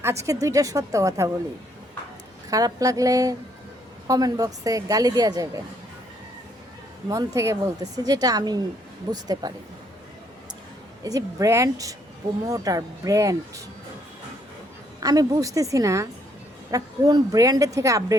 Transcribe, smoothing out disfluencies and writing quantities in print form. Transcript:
আজকে দুইটা সত্য কথা বলি, খারাপ লাগলে কমেন্ট বক্সে গালি দেওয়া যাবে, মন থেকে বলতেছি যেটা আমি বুঝতে পারি। এই যে brand promoter, brand, আমি বুঝতেছি না এরা কোন ব্র্যান্ডের থেকে আপডেট।